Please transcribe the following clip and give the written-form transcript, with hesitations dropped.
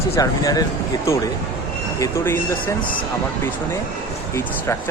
চারমিনারের ভেতরে, ভেতরে in the sense আমার পেছনে এই যে স্ট্রাকচার।